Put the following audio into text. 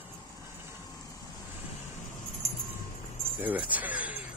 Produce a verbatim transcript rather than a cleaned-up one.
Evet.